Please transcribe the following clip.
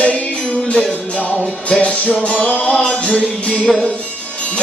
May you live long, past your 100 years.